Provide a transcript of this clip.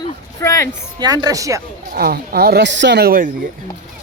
France. ಯಾನ್ Russia. ಆ ರಸ್ಸಾನಾಗ ಬೈದಿನಿಗೆ.